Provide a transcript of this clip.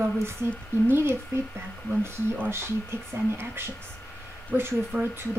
Will receive immediate feedback when he or she takes any actions, which refer to the